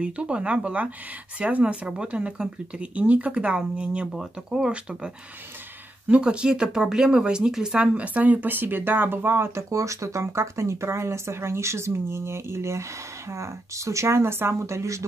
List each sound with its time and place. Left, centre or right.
0.0 s speech: right
4.1 s speech: centre; by 9.7 s right
9.7 s speech: right
13.3 s speech: right